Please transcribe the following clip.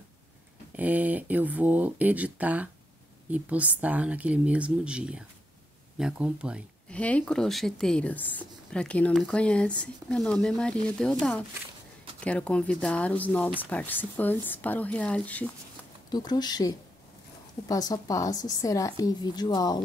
Eu vou editar e postar naquele mesmo dia. Me acompanhe. Hey, crocheteiras! Para quem não me conhece, meu nome é Maria Deodato. Quero convidar os novos participantes para o reality do crochê. O passo a passo será em videoaula.